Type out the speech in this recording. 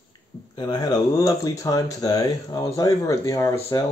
And I had a lovely time today. I was over at the RSL.